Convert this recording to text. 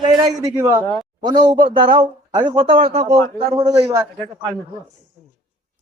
যাইরায় দেখিবা। কোনো দাঁড়াও, আগে কথাবার্তা কও, তারপরে যাইবা। এটা একটা পারমিশন আছে।